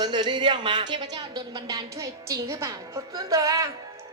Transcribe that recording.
神的力量吗？ เทพเจ้าดลบันดาลช่วยจริงหรือเปล่า 说真的啊。